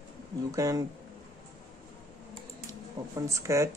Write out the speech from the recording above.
You can open sketch.